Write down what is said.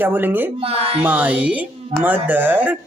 क्या बोलेंगे? My mother.